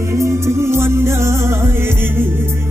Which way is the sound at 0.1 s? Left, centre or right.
Right.